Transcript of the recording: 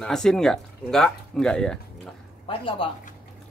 Asin nggak? Enggak. Enggak ya? Pahit nggak, Bang?